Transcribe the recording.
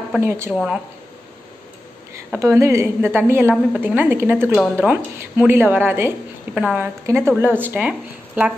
பண்ணி வச்சுருவோம். அப்போ வந்து இந்த தண்ணி எல்லாமே பார்த்திங்கன்னா இந்த கிண்ணத்துக்குள்ளே வந்துடும், முடியில் வராது. இப்போ நான் கிண்ணத்தை உள்ளே வச்சுட்டேன், லாக்.